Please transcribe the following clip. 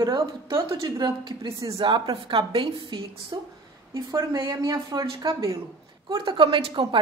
Grampo, tanto de grampo que precisar para ficar bem fixo, e formei a minha flor de cabelo. Curta, comente, compartilhe.